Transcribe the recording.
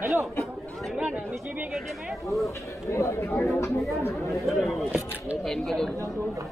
Hello Imran, नीचे भी एक एटीएम है।